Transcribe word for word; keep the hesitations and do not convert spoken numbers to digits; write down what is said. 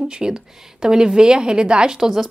Sentido. Então ele vê a realidade, todas as